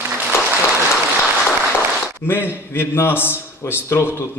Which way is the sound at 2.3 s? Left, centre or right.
Left.